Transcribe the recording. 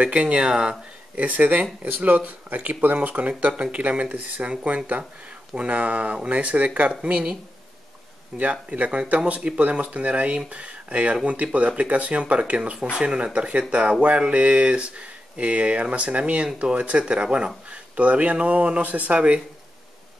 Pequeña SD slot. Aquí podemos conectar tranquilamente, si se dan cuenta, una SD card mini, ya, y la conectamos y podemos tener ahí algún tipo de aplicación para que nos funcione una tarjeta wireless, almacenamiento, etcétera. Bueno, todavía no se sabe.